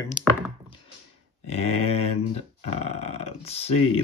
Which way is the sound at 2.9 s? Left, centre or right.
Centre.